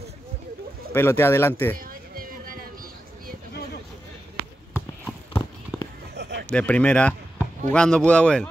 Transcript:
Pelotea adelante. De primera, jugando Pudahuel.